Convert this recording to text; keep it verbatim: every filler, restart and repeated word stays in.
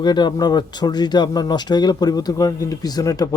আপনার ছড়িটা আপনার নষ্ট হয়ে গেলে পরিবর্তন করেন, কিন্তু পিছনেরটা।